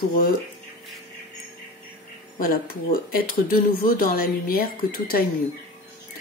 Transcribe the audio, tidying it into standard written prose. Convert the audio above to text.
Voilà, pour être de nouveau dans la lumière, que tout aille mieux.